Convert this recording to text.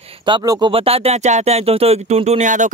तो आप लोग को बता देना चाहते हैं दोस्तों कि टुनटुन यादव।